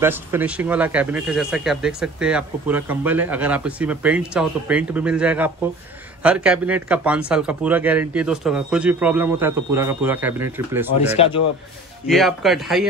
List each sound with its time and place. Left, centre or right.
0.0 s speech: centre
11.0 s speech: centre
12.1 s speech: centre